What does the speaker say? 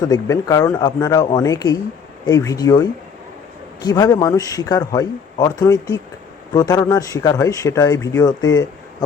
দেখবেন, কারণ আপনারা অনেকেই এই ভিডিওয় কিভাবে মানুষ শিকার হয়, অর্থনৈতিক প্রতারণার শিকার হয়, সেটা এই ভিডিওতে।